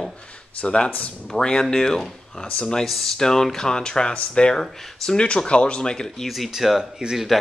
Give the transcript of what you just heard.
So that's brand new. Some nice stone contrast there. Some neutral colors will make it easy to decorate.